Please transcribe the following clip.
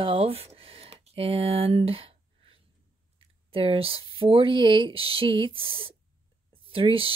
And there's 48 sheets, 3